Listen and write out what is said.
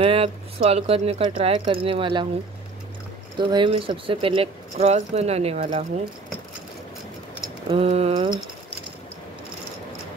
मैं अब सॉल्व करने का ट्राई करने वाला हूँ। तो भाई मैं सबसे पहले क्रॉस बनाने वाला हूँ।